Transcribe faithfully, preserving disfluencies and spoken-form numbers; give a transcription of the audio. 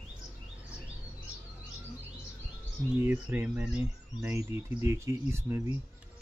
ये फ्रेम मैंने नई दी थी, देखिए इसमें भी।